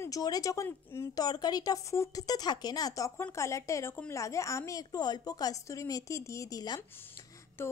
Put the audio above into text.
জোরে যখন তরকারিটা ফুটতে থাকে না, তখন কালারটা এরকম লাগে। আমি একটু অল্প কাস্তুরি মেথি দিয়ে দিলাম। তো।